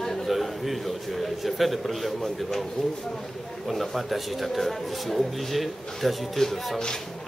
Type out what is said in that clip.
Vous avez vu, j'ai fait des prélèvements devant vous. On n'a pas d'agitateur. Je suis obligé d'agiter le sang.